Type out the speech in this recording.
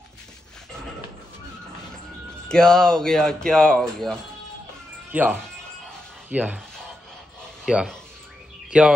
क्या हो गया, क्या हो गया, क्या क्या क्या क्या?